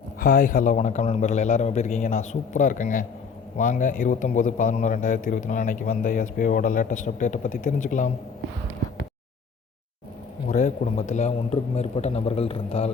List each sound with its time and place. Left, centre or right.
0.2 s speech: left
10.5 s a man's voice: left